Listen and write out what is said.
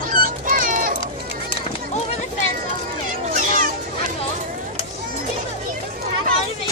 Over the fence over there.